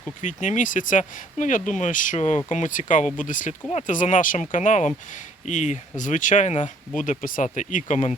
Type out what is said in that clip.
Квітня місяця. Ну, я думаю, що кому цікаво, буде слідкувати за нашим каналом і, звичайно, буде писати і коментарі.